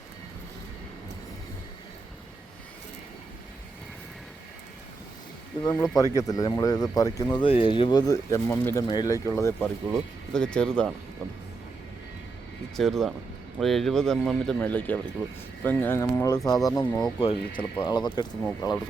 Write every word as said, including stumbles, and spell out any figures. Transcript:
ഇത് നമ്മൾ പറിക്കത്തില്ല. നമ്മൾ ഇത് പറിക്കുന്നത് എഴുപത് എം എമ്മിന്റെ മേളിലേക്കുള്ളതേ പറിക്കുള്ളൂ. ഇതൊക്കെ ചെറുതാണ്, ഇത് ചെറുതാണ്. നമ്മൾ എഴുപത് എം എമ്മിന്റെ മേളിലേക്കേ പറിക്കുള്ളൂ. ഇപ്പം ഞാൻ നമ്മൾ സാധാരണ നോക്കുക, ചിലപ്പോൾ അളവൊക്കെ എടുത്ത് നോക്കുക, അളവെടുത്ത്.